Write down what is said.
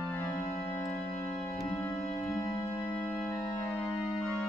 (no speech)